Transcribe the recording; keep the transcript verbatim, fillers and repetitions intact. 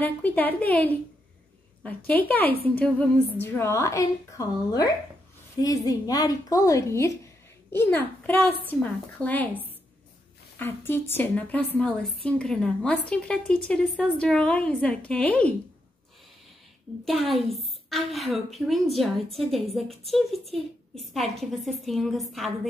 Cuidar dele. Ok, guys? Então vamos draw and color, desenhar e colorir. E na próxima class, a teacher, na próxima aula síncrona, mostrem pra teacher os seus drawings, ok? Guys, I hope you enjoyed today's activity. Espero que vocês tenham gostado da